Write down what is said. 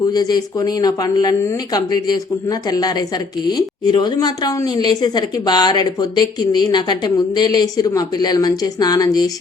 పూజ చేసుకొని నా పనులన్నీ కంప్లీట్ చేసుకుంటున్నా. తెల్లారేసరికి ఈ రోజు మాత్రం నేను లేసేసరికి బారెడు పొద్దెక్కింది. నాకంటే ముందే లేసిరు మా పిల్లలు, మంచిగా స్నానం చేసి.